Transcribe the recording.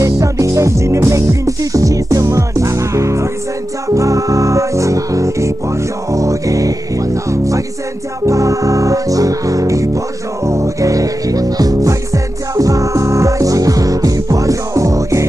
Sound the engine and making this cheese, man. Faki center punch, ibhodloke. Faki center punch, ibhodloke. Faki center punch, ibhodloke.